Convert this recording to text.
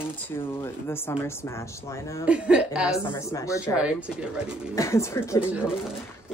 To the Summer Smash lineup. As Summer Smash we're trying to get ready. As we're getting ready.